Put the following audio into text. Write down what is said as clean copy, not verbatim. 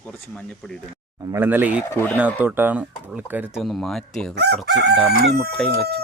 കുറച്ച് മഞ്ഞപ്പൊടി ഇടുന്നു. നമ്മളിന്നലെ ഈ കൂടിനകത്തോട്ടാണ് പുള്ളിക്കാരത്തി ഒന്ന് മാറ്റിയത്. കുറച്ച് ഡമ്മി മുട്ടയും വെച്ച്.